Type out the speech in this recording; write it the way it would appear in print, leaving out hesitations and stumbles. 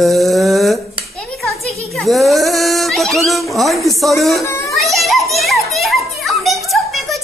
Benimki kalkacak ilk önce. Ve bakalım hangi sarı? Hayır, hadi hadi hadi. Ama benimki çok büyük.